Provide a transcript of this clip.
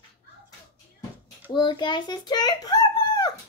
Look, guys, it's turned purple!